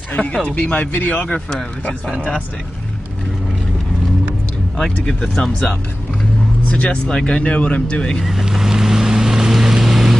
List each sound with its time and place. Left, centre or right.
0.1 s speech: left
5.0 s speech: centre
6.6 s speech: left
8.2 s boat: centre